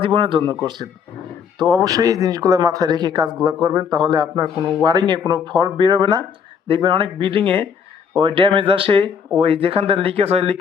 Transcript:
জীবনের জন্য করছেন। তো অবশ্যই এই জিনিসগুলো মাথায় রেখে কাজগুলো করবেন, তাহলে আপনার কোনো ওয়ারিংয়ে কোনো ফল্ট বেরোবে না। দেখবেন অনেক বিল্ডিংয়ে ওই ড্যামেজ আসে, ওই যেখানটা লিকেজ হয়।